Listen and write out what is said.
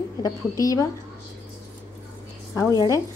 ଏଟା ଫୁଟିଯିବା। ଆଉ ଇଆଡ଼େ।